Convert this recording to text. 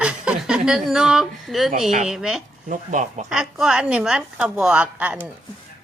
นกอยู่นี่แหม นกบอกบอก ถ้าก่อนนี่มันก็บอกอัน